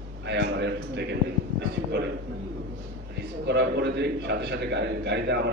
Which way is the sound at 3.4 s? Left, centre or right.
Right.